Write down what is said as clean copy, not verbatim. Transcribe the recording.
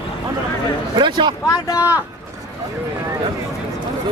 Pressure. Panda.